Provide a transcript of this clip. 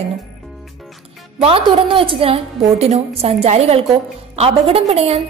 വാ തുറന്നു വെച്ചതിനാൽ ബോട്ടിനോ സഞ്ചാരികൾക്കോ അപകടം പിണയാൻ.